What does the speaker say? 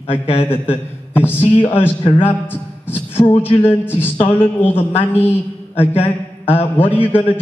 Okay, that the CEO is corrupt, he's fraudulent, he's stolen all the money, okay? What are you going to